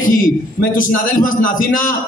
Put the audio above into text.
Με τους συναδέλφους μας στην Αθήνα.